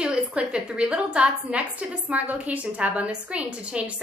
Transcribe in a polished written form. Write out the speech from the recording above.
Do is click the three little dots next to the Smart Location tab on the screen to change.